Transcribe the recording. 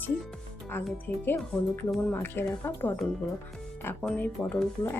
আগে থেকে হলুদ লবণ মাখিয়ে রাখা পটলগুলো। এখন এই পটলগুলো।